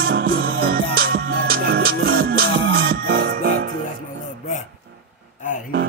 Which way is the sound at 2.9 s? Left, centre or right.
Right.